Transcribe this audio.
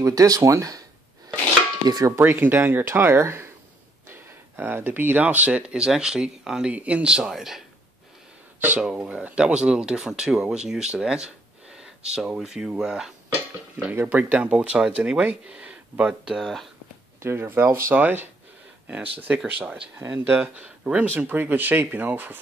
With this one, if you're breaking down your tire, the bead offset is actually on the inside. So that was a little different too. I wasn't used to that. So if you, you got to break down both sides anyway. But there's your valve side, and it's the thicker side. And the rim's in pretty good shape, you know, for